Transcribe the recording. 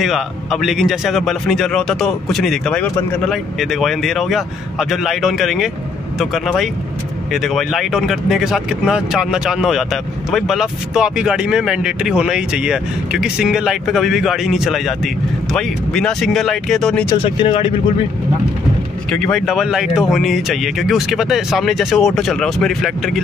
अब लेकिन जैसे अगर बल्ब नहीं जल रहा होता तो कुछ नहीं दिखता भाई। बंद करना लाइट, ये देखो भाई अंधेरा हो गया। अब जब लाइट ऑन करेंगे तो करना भाई, ये देखो भाई लाइट ऑन करने के साथ कितना चांदना चांदना हो जाता है। तो भाई बल्ब तो आपकी गाड़ी में मैंडेटरी होना ही चाहिए, क्योंकि सिंगल लाइट पे कभी भी गाड़ी नहीं चलाई जाती। तो भाई बिना सिंगल लाइट के तो नहीं चल सकती ना गाड़ी बिल्कुल भी, क्योंकि भाई डबल लाइट तो होनी ही चाहिए। क्योंकि उसके पता है सामने जैसे वो ऑटो चल रहा है उसमें रिफ्लेक्टर की।